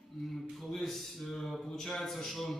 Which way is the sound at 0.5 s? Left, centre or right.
Centre.